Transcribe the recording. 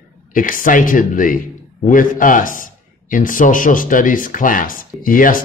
Excitedly with us in social studies class.